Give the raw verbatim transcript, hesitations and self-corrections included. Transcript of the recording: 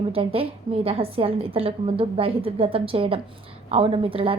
ఏమిటంటే మీ రహస్యాలను ఇతరులకు ముందు బహిర్గతం చేయడం. అవును మిత్రులారా.